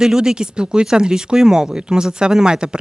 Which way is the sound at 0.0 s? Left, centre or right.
Centre.